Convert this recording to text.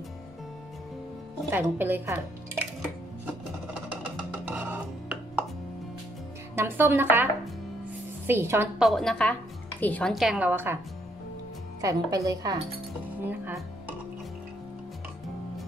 ใส่ลงไปเลยค่ะ น้ำส้มนะคะ4ช้อนโต๊ะนะคะ4ช้อนแกงเราอะค่ะ ใส่ลงไปเลยค่ะนี่นะคะ